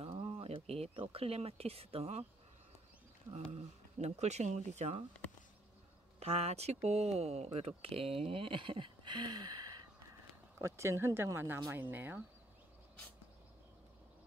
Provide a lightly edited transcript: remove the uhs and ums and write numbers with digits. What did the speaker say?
여기 또 클레마티스도 넝쿨 식물이죠. 다 지고 이렇게 꽃진 흔적만 남아 있네요.